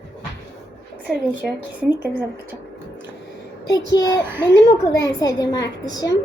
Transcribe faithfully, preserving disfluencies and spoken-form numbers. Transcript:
Sır geçiyor. Kesinlikle bize bakacak. Peki benim okulda en sevdiğim arkadaşım?